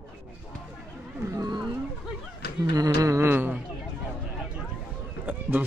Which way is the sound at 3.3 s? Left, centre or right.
Right.